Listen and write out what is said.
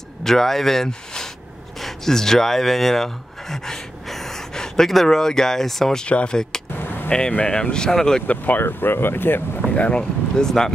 Driving. Just driving, you know. Look at the road, guys. So much traffic. Hey, man, I'm just trying to look the part, bro. I can't, I don't, this is not